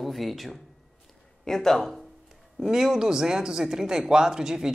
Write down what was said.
Vídeo. Então, 1234 dividido